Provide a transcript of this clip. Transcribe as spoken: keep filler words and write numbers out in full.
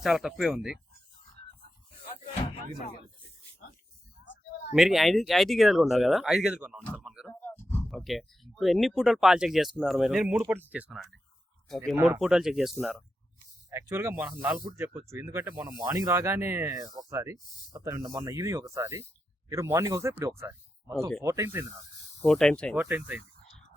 చాలా తక్కువే ఉంది. ఇది మనకి. మీరు ఐదు ఐదు గేదెలు కొన్నారు కదా? ఐదు గేదెలు కొన్నాం సల్మాన్ గారు. ఓకే, ఇప్పుడు ఎన్ని పూటలు పాలు చెక్ చేసుకున్నారు మీరు? నేను మూడు పూటలు చేసుకున్నాను అండి. ఓకే, మూడు పూటలు చెక్ చేసుకున్నారు. యాక్చువల్గా మొన్న నాలుగు పూటలు చెప్పొచ్చు, ఎందుకంటే మొన్న మార్నింగ్ రాగానే ఒకసారి, తర్వాత నిన్న మొన్న ఈవినింగ్ ఒకసారి, ఈరోజు మార్నింగ్ ఒకసారి, ఇప్పుడు ఒకసారి, మొత్తం Okay. Four times అయింది నాకు. ఫోర్ టైమ్స్ అయింది. ఫోర్ టైమ్స్ అయింది.